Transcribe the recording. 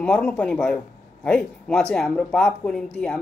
मर्नु पनि भयो है। उहाँ चाहिँ हाम्रो पापको निम्ति।